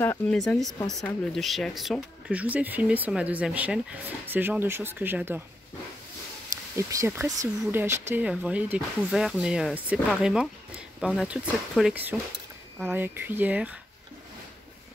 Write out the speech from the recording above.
Mes indispensables de chez Action, que je vous ai filmé sur ma deuxième chaîne. C'est le genre de choses que j'adore. Et puis après, si vous voulez acheter, vous voyez, des couverts, mais séparément, bah, on a toute cette collection. Alors, il y a cuillère.